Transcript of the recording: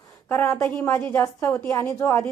कारण आता ही माझी जास्त होती आणि जो आधी.